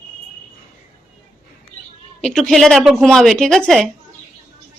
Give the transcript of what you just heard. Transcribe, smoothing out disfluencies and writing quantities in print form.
একটু খেলে তারপর ঘুমাবে, ঠিক আছে?